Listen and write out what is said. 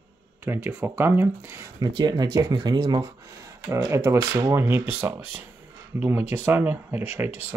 24 камня. На тех механизмов этого всего не писалось. Думайте сами, решайте сами.